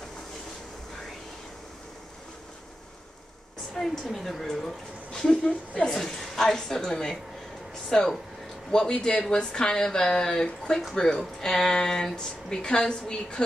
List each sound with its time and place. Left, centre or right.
3.7 s a woman's voice: centre